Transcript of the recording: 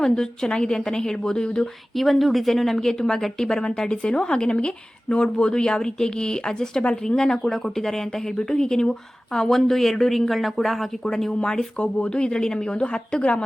ಒಂದು ಚೆನ್ನಾಗಿದೆ ಅಂತಲೇ ಹೇಳ್ಬೋದು. ಇದು ಈ ಒಂದು ಡಿಸೈನು ನಮಗೆ ತುಂಬ ಗಟ್ಟಿ ಬರುವಂಥ ಡಿಸೈನು. ಹಾಗೆ ನಮಗೆ ನೋಡ್ಬೋದು ಯಾವ ರೀತಿಯಾಗಿ ಅಡ್ಜಸ್ಟಬಲ್ ರಿಂಗನ್ನು ಕೂಡ ಕೊಟ್ಟಿದ್ದಾರೆ ಅಂತ ಹೇಳ್ಬಿಟ್ಟು. ಹೀಗೆ ನೀವು ಒಂದು ಎರಡು ರಿಂಗ್ಗಳನ್ನ ಕೂಡ ಹಾಕಿ ಕೂಡ ನೀವು ಮಾಡಿಸ್ಕೋಬೋದು. ಇದರಲ್ಲಿ ನಮಗೆ ಒಂದು 10 ಗ್ರಾಮ್.